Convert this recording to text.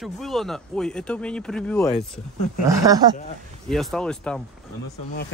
Что было на... Ой, это у меня не пробивается. И осталось там. Она сама.